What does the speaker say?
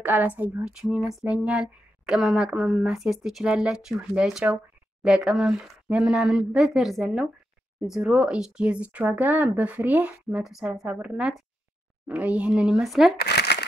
አላሳየኋችሁም ይመስለኛል። ቅመማ ቅመም ማስያዝ ትችላላችሁ። ለጨው፣ ለቅመም፣ ለምናምን በደርዘን ነው። ዝሮ የዚች ዋጋ በፍሬ 130 ብር ናት። ይህንን ይመስላል።